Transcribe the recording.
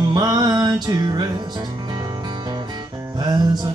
Mind to rest as I